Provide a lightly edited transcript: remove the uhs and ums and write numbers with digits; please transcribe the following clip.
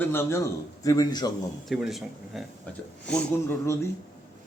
নাম জানো? ত্রিবেণী সঙ্গম। ত্রিবেণী সঙ্গম, হ্যাঁ। আচ্ছা, কোন কোন নদী?